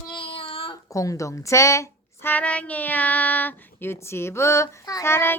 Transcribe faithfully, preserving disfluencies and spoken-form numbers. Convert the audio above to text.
공동체 사랑해요. 유치부 사랑해요.